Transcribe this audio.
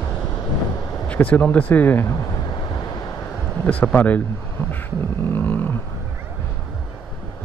Esqueci o nome desse aparelho.